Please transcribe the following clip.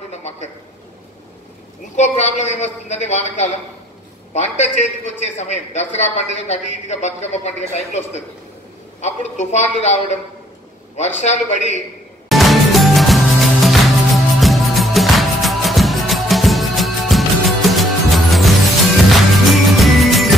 మక్కను. ఇంకో ప్రాబ్లం ఏమొస్తుందంటే వానకాలం పంట చేతికి వచ్చే సమయం, దసరా పండుగ అటు ఇటుగా బతుకమ్మ పండుగ టైంలో వస్తుంది. అప్పుడు తుఫాన్లు రావడం, వర్షాలు పడి.